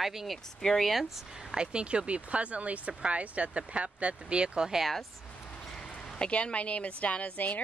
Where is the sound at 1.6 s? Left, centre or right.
Right.